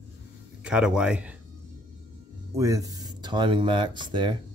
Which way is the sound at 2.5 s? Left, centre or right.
Centre.